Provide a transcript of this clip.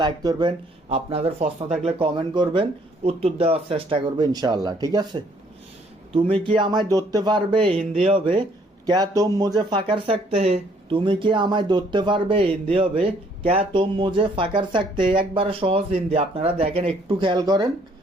Like করবেন, আপনাদের প্রশ্ন থাকলে কমেন্ট করবেন, উত্তর দেওয়ার চেষ্টা করবে ইনশাআল্লাহ। ঠিক আছে? তুমি কি আমায় ধরতে পারবে? হিন্দি হবে क्या तुम मुझे पकड़ सकते हैं। তুমি কি আমায় ধরতে পারবে? হিন্দি হবে क्या तुम मुझे पकड़ सकते हैं। একবারে সহজ হিন্দি, আপনারা দেখেন, একটু খেয়াল করেন।